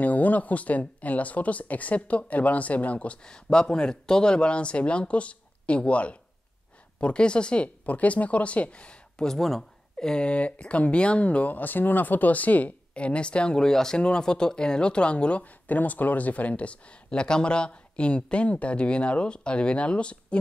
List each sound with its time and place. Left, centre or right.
0.0 s speech: left
3.3 s speech: centre
9.2 s speech: centre
13.7 s speech: centre